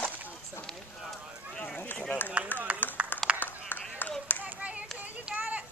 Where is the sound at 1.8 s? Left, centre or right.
Left.